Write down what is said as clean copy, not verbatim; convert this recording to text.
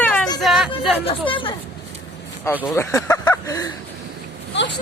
Mənimizə zəhmət olsun. Ha, doğru.